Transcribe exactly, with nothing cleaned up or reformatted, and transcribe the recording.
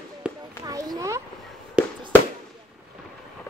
Fajne.